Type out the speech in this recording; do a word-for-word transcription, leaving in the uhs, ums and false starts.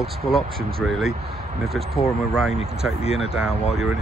Multiple options really, and if it's pouring with rain you can take the inner down while you're in.